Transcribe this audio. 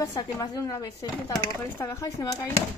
Pasa que más de una vez he intentado coger esta caja y se me ha caído.